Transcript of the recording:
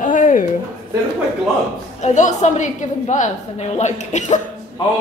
Oh. They look like gloves. I thought somebody had given birth and they were like... Oh.